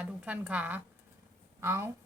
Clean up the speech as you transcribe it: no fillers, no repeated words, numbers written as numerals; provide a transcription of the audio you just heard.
ทุกท่านค่ะ เอา